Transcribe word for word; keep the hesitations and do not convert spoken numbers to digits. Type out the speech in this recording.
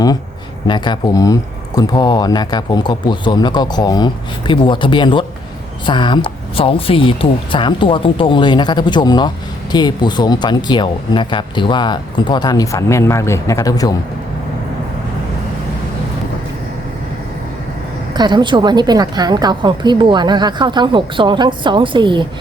นะครับผมคุณพ่อนะครับผมของปู่สมแล้วก็ของพี่บัวทะเบียนรถ สาม สอง สี่ ถูก สาม ตัวตรงๆเลยนะครับท่านผู้ชมเนาะที่ปู่สมฝันเกี่ยวนะครับถือว่าคุณพ่อท่านนี้ฝันแม่นมากเลยนะครับท่านผู้ชม ค่ะท่านผู้ชมอันนี้เป็นหลักฐานเก่าของพี่บัวนะคะ เข้าทั้ง หกสอง ทั้ง สองสี่